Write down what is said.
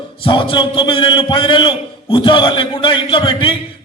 సంవత్సరం 9 నెలలు 10 నెలలు ఉద్యోగాలు లేకుండా ఇంట్లో పెట్టి.